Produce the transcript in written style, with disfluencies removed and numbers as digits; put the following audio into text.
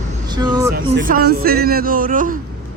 Şu insan seline doğru.